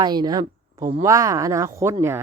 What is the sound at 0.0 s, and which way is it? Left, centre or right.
A woman's voice, centre.